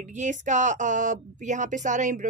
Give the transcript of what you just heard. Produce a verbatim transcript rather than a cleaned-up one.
ये इसका यहाँ पे सारा।